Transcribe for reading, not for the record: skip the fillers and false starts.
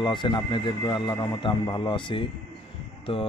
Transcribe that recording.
আছেন। আপনাদের দোয়া আল্লাহর রহমতে আমি ভালো আছি। তো।